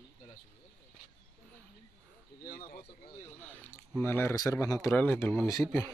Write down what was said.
Una de las reservas naturales del municipio.